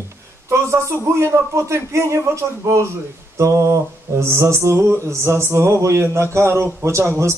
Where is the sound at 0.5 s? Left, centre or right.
Right.